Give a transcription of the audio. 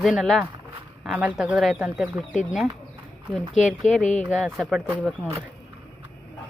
ಇದೇನಲ್ಲ, ಆಮೇಲೆ ತೆಗೆದ್ರಾಯ್ತಂತೆ ಬಿಟ್ಟಿದ್ನೆ. ಇವನ್ ಕೇರಿ ಕೇರಿ ಈಗ ಸಪ್ರೇಟ್ ತೆಗಿಬೇಕು ನೋಡ್ರಿ.